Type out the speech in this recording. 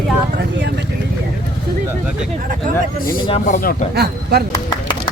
യാത്ര ചെയ്യാൻ പറ്റുന്നില്ല. ഇനി ഞാൻ പറഞ്ഞോട്ടെ. പറഞ്ഞു.